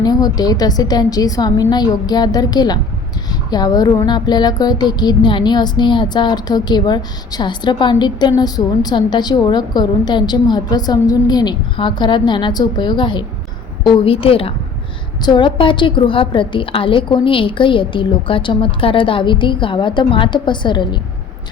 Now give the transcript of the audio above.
होते तसे त्यांची स्वामींना योग्य आदर केला. यावरून आपल्याला कळते की ज्ञानी असणे ह्याचा अर्थ केवळ शास्त्रपांडित्य नसून संतांची ओळख करून त्यांचे महत्त्व समजून घेणे हा खरा ज्ञानाचा उपयोग आहे. ओवी 13. चोळप्पाचे गृहाप्रती आले कोणी एक यती, लोका चमत्कार दाविती गावात मात पसरली.